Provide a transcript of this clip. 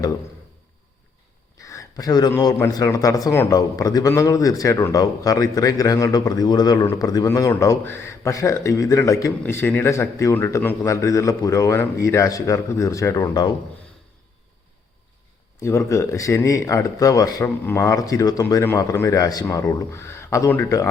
പക്ഷേ ഇവരൊന്നും മനസ്സിലാക്കണം, തടസ്സങ്ങളുണ്ടാവും, പ്രതിബന്ധങ്ങൾ തീർച്ചയായിട്ടും ഉണ്ടാവും. കാരണം ഇത്രയും ഗ്രഹങ്ങളുടെ പ്രതികൂലതകളുണ്ട്, പ്രതിബന്ധങ്ങളുണ്ടാവും. പക്ഷേ ഇതിനിടയ്ക്കും ഈ ശനിയുടെ ശക്തി കൊണ്ടിട്ട് നമുക്ക് നല്ല രീതിയിലുള്ള പുരോഗമനം ഈ രാശിക്കാർക്ക് തീർച്ചയായിട്ടും ഉണ്ടാവും. ഇവർക്ക് ശനി അടുത്ത വർഷം മാർച്ച് 29-ന് മാത്രമേ രാശി മാറുള്ളൂ. അതുകൊണ്ടിട്ട്.